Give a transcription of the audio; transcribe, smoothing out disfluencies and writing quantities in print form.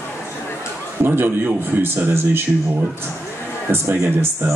Nagyon jó fűszerezésű volt, ezt megjegyezte.